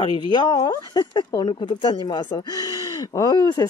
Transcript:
이리요. 어느 구독자님 와서 어휴.